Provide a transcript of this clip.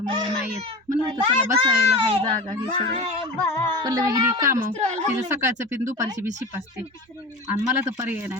म्हणजे नाही येत. म्हणलं तर चला बसायला हाय जागा हे सगळं. पल्लवी गेली काम, तिचं सकाळचं पिन दुपारची बी शिप असते आणि मला तर पर्याय नाही.